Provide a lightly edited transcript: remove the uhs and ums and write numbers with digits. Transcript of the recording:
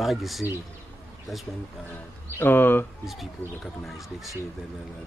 That's when these people recognize. They say the